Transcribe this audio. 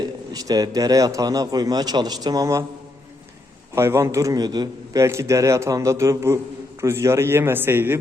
İşte dere yatağına koymaya çalıştım ama hayvan durmuyordu. Belki dere yatağında durup bu rüzgarı yemeseydi.